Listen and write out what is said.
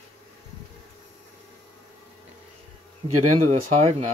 Get into this hive now.